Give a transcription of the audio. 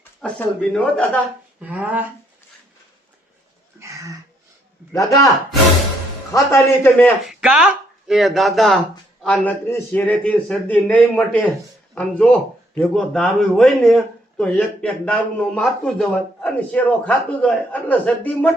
અસલ બીનો હો દાદા. હા. દાદા, ખાતા નહીં તમે? કા? એ દાદા, આ નકરી શેરેથી શરદી નહીં મટે. આમ જો, ભેગો દારૂ હોય ને તો એક પેક દારૂ નો મારતું જવાય અને શેરો ખાતું જવાય, એટલે શરદી મટે.